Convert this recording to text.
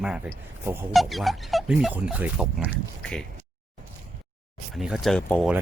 มากเลยเพราะเขาบอกว่าไม่มีคนเคยตกนะโอเค อันนี้ก็เจอโปรแล้ว